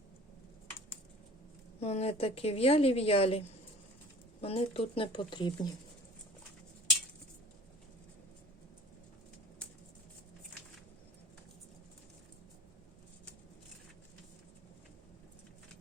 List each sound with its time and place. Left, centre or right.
1.8 s a woman's voice: left